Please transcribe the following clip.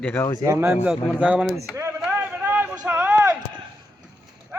দেখা হয়েছে। যাও নাইম, যাও, তোমার জায়গা বানিয়ে দিছি।